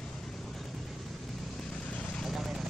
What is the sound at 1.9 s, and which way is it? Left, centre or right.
Vehicle, left.